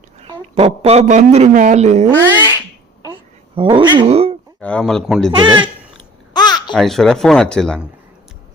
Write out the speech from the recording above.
ಪಪ್ಪ ಬಂದ್ರು ಮ್ಯಾಲೆ. ಹೌದು, ಮಲ್ಕೊಂಡಿದ್ದರೆ ಐಶ್ವರ್ಯ ಫೋನ್ ಹಚ್ಚಿಲ್ಲ.